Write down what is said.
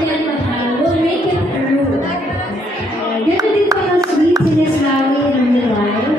Yan, mahal. We'll make it through. Ganun din ba ka-sweet si Miss Maui in real life?